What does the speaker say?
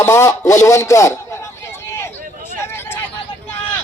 Walwankar.